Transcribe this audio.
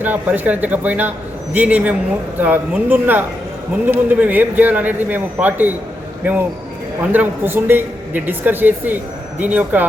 పరిష్కరించకపోయినా దీన్ని మేము ముందు ముందు మేము ఏం చేయాలనేది మేము పార్టీ మేము అందరం కూర్చుండి డిస్కస్ చేసి దీని యొక్క.